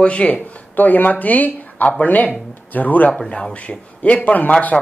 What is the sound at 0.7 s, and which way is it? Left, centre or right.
Speech, left.